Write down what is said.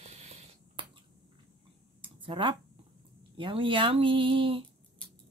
Sarap. Yummy, yummy.